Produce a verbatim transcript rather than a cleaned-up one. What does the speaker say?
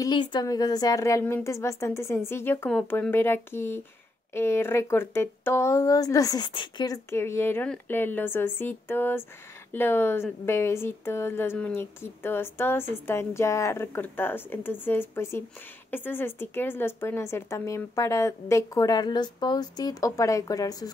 Y listo, amigos, o sea, realmente es bastante sencillo. Como pueden ver aquí, eh, recorté todos los stickers que vieron, los ositos, los bebecitos, los muñequitos, todos están ya recortados. Entonces, pues sí, estos stickers los pueden hacer también para decorar los post-it o para decorar sus